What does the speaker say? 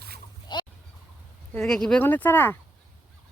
এদিকে কি বেগুনের চারা?